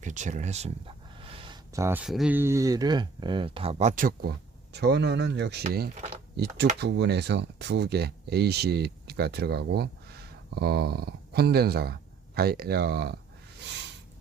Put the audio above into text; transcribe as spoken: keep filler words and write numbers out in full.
교체를 했습니다. 자, 수리를 다 마쳤고 전원은 역시 이쪽 부분에서 두 개 에이씨가 들어가고 어, 콘덴서가 바이, 어,